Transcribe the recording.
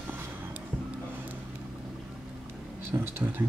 So starting.